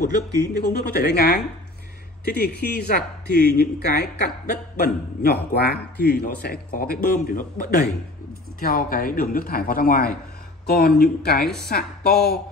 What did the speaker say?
Một lớp kín, nếu không nước nó chảy ra ngang. Thế thì khi giặt thì những cái cặn đất bẩn nhỏ quá thì nó sẽ có cái bơm thì nó đẩy theo cái đường nước thải vào ra ngoài. Còn những cái sạn to.